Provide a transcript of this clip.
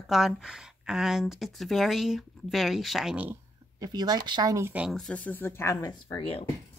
On, and it's very, very shiny. If you like shiny things, this is the canvas for you.